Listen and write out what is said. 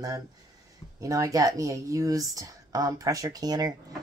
Then, you know, I got me a used pressure canner.